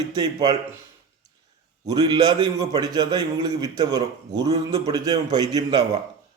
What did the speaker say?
வித்தை பால். குரு இல்லாத இவங்க படித்தா தான் இவங்களுக்கு வித்தை வரும். குரு இருந்து படித்தா இவன் பைத்தியம் தான் ஆவான்.